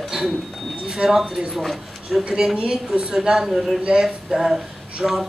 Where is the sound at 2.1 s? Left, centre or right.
Centre.